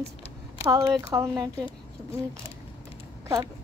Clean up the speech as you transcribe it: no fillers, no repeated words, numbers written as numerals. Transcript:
Polaroid Color Blue Cup.